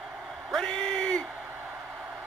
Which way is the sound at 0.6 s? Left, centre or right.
Centre.